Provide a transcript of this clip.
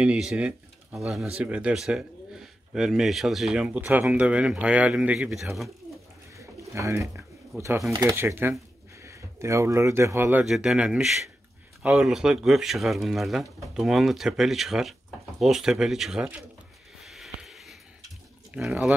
En iyisini Allah nasip ederse vermeye çalışacağım. Bu takım da benim hayalimdeki bir takım. Yani bu takım gerçekten yavruları defalarca denenmiş. Ağırlıkla gök çıkar bunlardan. Dumanlı tepeli çıkar. Boz tepeli çıkar. Yani alan